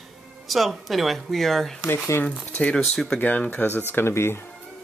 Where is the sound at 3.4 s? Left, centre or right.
Left.